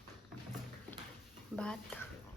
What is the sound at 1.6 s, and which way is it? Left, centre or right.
Speech, centre.